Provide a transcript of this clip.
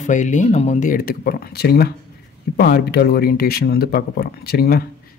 ஃபைவ்லேயும் நம்ம வந்து எடுத்துக்க போகிறோம். சரிங்களா? இப்போ ஆர்பிட்டால் ஓரியன்டேஷன் வந்து பார்க்க போகிறோம். சரிங்களா?